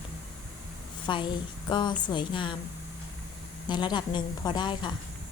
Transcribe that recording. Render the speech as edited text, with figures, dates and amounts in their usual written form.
ไฟก็สวยงาม ในระดับหนึ่งพอได้ค่ะ